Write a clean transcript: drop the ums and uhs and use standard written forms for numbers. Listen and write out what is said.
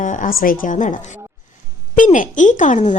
ആശ്രയിക്കാവുന്നതാണ്. പിന്നെ ഈ കാണുന്നത്.